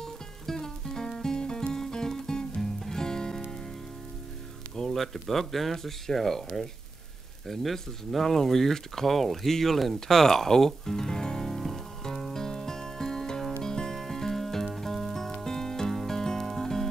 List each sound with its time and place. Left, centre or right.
0.0 s music: centre
4.9 s speech: centre
9.9 s music: centre
13.6 s rain on surface: centre